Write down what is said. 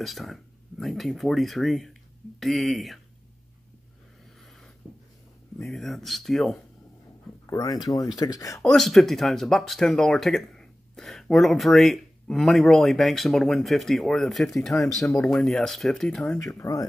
This time. 1943 D. Maybe that's steel. Grind through one of these tickets. Oh, this is 50 times the bucks, $10 ticket. We're looking for a money roll, a bank symbol to win 50, or the 50 times symbol to win, yes, 50 times your prize.